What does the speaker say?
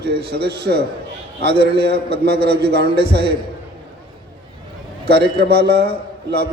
सदस्य आदरणीय पद्माकररावजी गावंडे साहेब, कार्यक्रमाला लाभ.